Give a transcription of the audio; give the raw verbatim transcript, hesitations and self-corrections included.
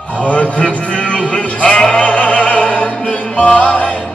I can feel his hand in mine.